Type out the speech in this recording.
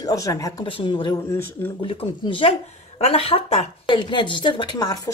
نرجع معكم باش نوريو نقول لكم الدنجال رانا حاطه. البنات الجداد باقي ما عرفوش.